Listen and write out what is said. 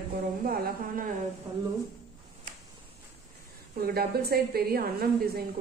இருக்கும். ரொம்ப அழகான பல்லு. உங்களுக்கு டபுள் சைட் பெரிய அன்னம் டிசைன்.